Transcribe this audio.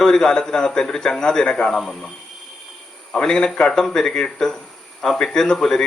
ഒരു കാലത്തിനകത്ത് എന്റെ ഒരു ചങ്ങാതി എന്നെ കാണാൻ വന്നു. അവനിങ്ങനെ കടം പെരുകിയിട്ട് ആ പിറ്റേന്ന് പുലരി.